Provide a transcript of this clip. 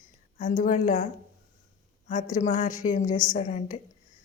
అందువల్ల అత్రి మహర్షి ఏం చేస్తాడంటే,